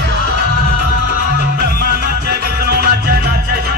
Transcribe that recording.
ब्रह्मा नाचे, विष्णु नाचे, नाचे।